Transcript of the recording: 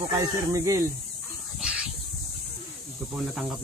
Po kay Sir Miguel. Ito po natanggap.